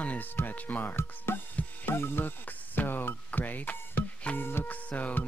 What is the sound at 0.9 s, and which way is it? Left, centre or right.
Speech, left.